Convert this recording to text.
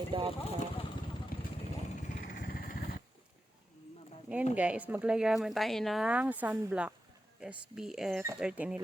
Dapa. Ngayon guys, maglagay muna tayo ng sunblock. SPF 30.